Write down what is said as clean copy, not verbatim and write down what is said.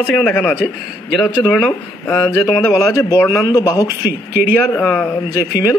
সেখানে দেখানো আছে, যেটা হচ্ছে ধরে নাও যে তোমাদের বলা আছে বর্ণান্ধ বাহক স্ত্রী, কেরিয়ার যে ফিমেল।